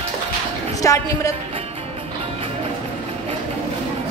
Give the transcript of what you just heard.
Start Nimrat.